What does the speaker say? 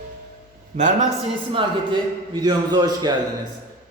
Mermak CNC Marketi videomuza hoş geldiniz.